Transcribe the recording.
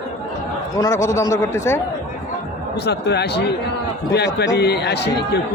ওনারা কত দাম দর করতেছে? 75, 80, দু এক পাটি 80, কেউ।